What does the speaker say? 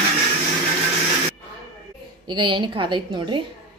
ಈಗ ಎಣ್ಣೆ ಕಾದೈತೆ ನೋಡ್ರಿ.